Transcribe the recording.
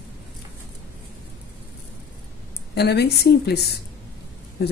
Ela é bem simples, mas